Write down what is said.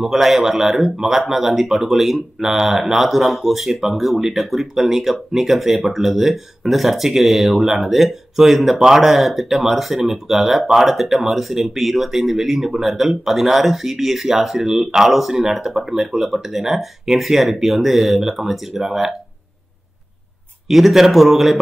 முகலாய வரலாறு, மகாத்மா காந்தி படுகொலையின் நாதுராம் கோட்சே பங்கு உள்ளிட்ட குறிப்புகள் நீக்கம் செய்யப்பட்டுள்ளது வந்து சர்ச்சைக்கு உள்ளானது. ஸோ இந்த பாடத்திட்ட மறுசீரமைப்புக்காக பாடத்திட்ட மறுசீரமைப்பு 25 வெளி நிபுணர்கள், 16 CBSE ஆசிரியர்கள் ஆலோசனை நடத்தப்பட்டு மேற்கொள்ளப்பட்டது என NCERT வந்து விளக்கம் அளிச்சிருக்கிறாங்க. இருதரப்பு உறவுகளை